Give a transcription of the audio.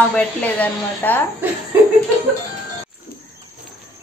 పెట్టలేదు అనమాట.